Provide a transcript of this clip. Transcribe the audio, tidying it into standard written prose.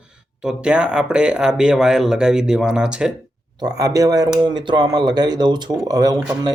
તો ત્યાં આપણે આ બે વાયર લગાવી દેવાના છે. તો આ બે વાયર હું મિત્રો આમાં લગાવી દઉં છું. હવે હું તમને